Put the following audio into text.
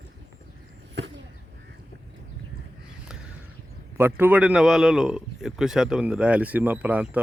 పట్టుబడిన వాళ్ళలో ఎక్కువ శాతం రాయలసీమ ప్రాంత.